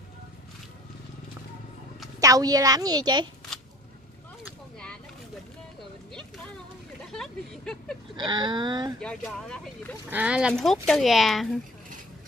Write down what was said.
Trầu về làm gì chị? Con gà nó bị bệnh đó, rồi mình nhét nó hết hay gì đó. À, giò giò ra hay gì đó. À, làm thuốc cho gà.